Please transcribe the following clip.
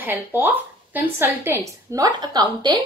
Help of consultants, not accountant.